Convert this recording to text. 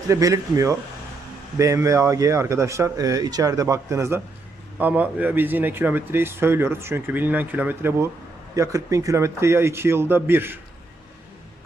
Belirtmiyor BMW AG arkadaşlar içeride baktığınızda. Ama biz yine kilometreyi söylüyoruz. Çünkü bilinen kilometre bu. Ya 40 bin kilometre ya 2 yılda bir.